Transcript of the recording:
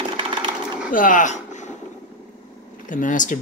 The master